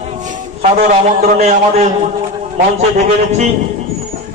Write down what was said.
সাদর আমন্ত্রণে আমাদের মঞ্চে ডেকে নিচ্ছি।